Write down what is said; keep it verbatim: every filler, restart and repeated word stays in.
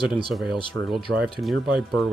Residents of Aylesford will drive to nearby Berwick.